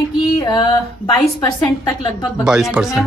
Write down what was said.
कि 22% तक लगभग बकरियां जो है।